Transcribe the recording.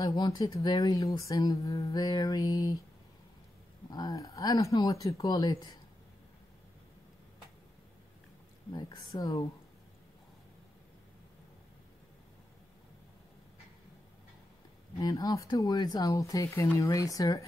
I want it very loose and very, I don't know what to call it, like so. And afterwards I will take an eraser.